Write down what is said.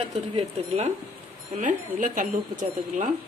துருவி எடுத்துக்கலாம். நம்ம இதில் கல் உப்பு சேர்த்துக்கலாம்.